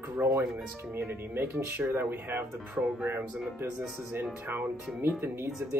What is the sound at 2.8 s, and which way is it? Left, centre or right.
Speech, centre.